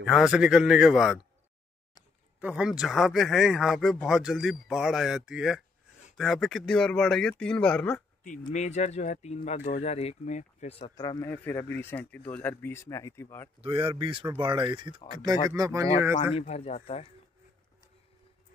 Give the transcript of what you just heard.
यहाँ से निकलने के बाद तो हम जहाँ पे हैं यहाँ पे बहुत जल्दी बाढ़ आ जाती है। तो यहाँ पे कितनी बार बाढ़ आई है? 3 बार ना? तीन मेजर जो है 3 बार, 2001 में, फिर 17 में, फिर अभी रिसेंटली 2020 में आई थी बाढ़। 2020 में बाढ़ आई थी। तो कितना कितना पानी आया था? पानी भर जाता है।